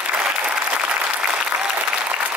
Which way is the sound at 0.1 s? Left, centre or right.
Right.